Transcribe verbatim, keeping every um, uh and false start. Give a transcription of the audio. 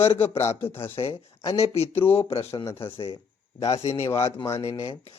સ્વર્ગ પ્રાપ્ત થશે અને પિતૃઓ પ્રસન્ન થશે. દાસીની વાત માનીને.